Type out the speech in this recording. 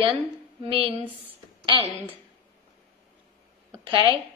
Means end. Okay?